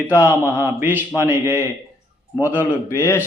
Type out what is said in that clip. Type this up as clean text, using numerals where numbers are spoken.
ಪಿತಾಮಹ ಭೀಷ್ಮನಿಗೆ ಮೊದಲು.